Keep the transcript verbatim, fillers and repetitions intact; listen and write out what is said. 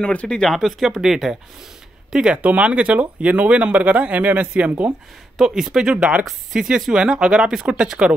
University जहाँ पे उसकी अपडेट है, ठीक है। तो मान के चलो ये नौवे नंबर का था M M S C M com, तो इस पे जो dark C C S U है ना, अगर आप इसको टच करो।